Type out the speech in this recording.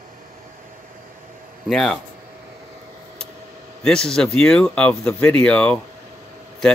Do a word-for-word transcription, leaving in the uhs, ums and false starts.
Now, this is a view of the video that